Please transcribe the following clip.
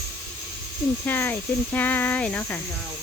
ขึ้นช่ายขึ้นช่ายเนาะค่ะ